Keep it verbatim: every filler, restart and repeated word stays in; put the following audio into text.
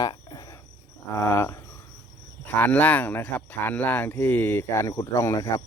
อ่า ฐานล่างนะครับ ฐานล่างที่การขุดร่องนะครับ